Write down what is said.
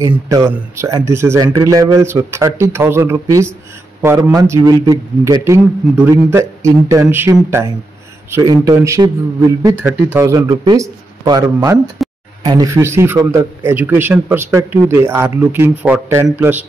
Intern. So, and this is entry level, so 30,000 rupees per month you will be getting during the internship time. So internship will be 30,000 rupees per month. And if you see from the education perspective, they are looking for 10 plus.